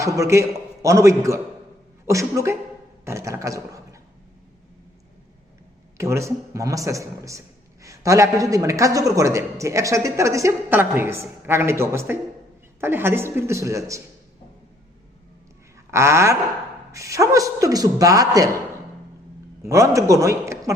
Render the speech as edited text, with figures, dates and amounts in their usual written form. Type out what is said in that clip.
সম্পর্কে অনভিজ্ঞ ওসব লোকে, তাহলে তারা কার্যকর হবে না। কে বলেছেন? মুহাম্মদ সাল্লাল্লাহু আলাইহি ওয়াসাল্লাম বলেছেন। তাহলে আপনি যদি মানে কার্যকর করে দেন যে একসাথে তারা দিছে তালাক হয়ে গেছে রাগান্বিত অবস্থায়, তাহলে হাদিসের বিরুদ্ধে চলে যাচ্ছে। আর সমস্ত কিছু বাতিল, গ্রহণযোগ্য নয়, একমাত্র।